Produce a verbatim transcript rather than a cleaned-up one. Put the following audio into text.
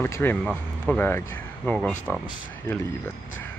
Kvinna på väg någonstans i livet.